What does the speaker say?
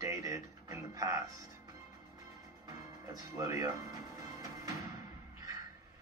Dated in the past? That's Lydia.